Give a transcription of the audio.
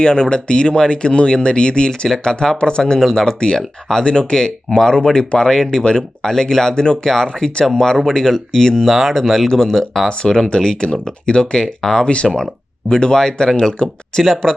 ഇവിടെ തീരുമാനിക്കുന്നു എന്ന രീതിയിൽ ചില കഥാപ്രസംഗങ്ങൾ നടത്തിയാൽ അതിനൊക്കെ മറുപടി പറയേണ്ടി വരും, അല്ലെങ്കിൽ അതിനൊക്കെ അർഹിച്ച മറുപടികൾ ഈ നാട് നൽകുമെന്ന് ആ സ്വരം തെളിയിക്കുന്നുണ്ട്. ഇതൊക്കെ ആവശ്യമാണ്. വിടുവായത്തരങ്ങൾക്കും ചില.